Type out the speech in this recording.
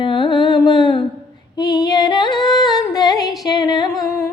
రామ ఇయ్యరా దర్శనము.